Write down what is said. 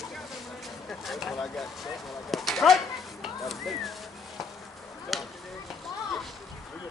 That's what I got. That's what I got. Right. Got a date.